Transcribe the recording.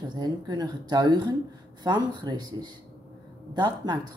Dat hen kunnen getuigen van Christus. Dat maakt.